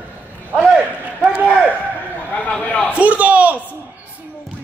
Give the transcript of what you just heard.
¡Ale! ¡Jaime! ¡Zurdo!